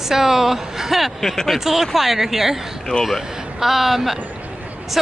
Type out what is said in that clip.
So it's a little quieter here. A little bit. So.